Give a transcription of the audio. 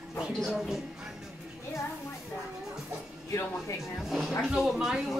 He deserved it. Yeah, I don't want that. You don't want cake now? You know what Maya